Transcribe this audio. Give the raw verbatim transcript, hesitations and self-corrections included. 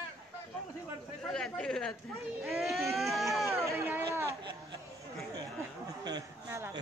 เอือดเอือด เออเป็นไงล่ะ น่ารัก